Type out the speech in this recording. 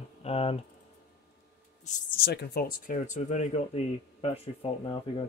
And the second fault's cleared, so we've only got the battery fault now. If we go